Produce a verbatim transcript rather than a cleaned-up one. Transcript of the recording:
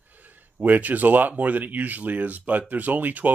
which is a lot more than it usually is, but there's only twelve.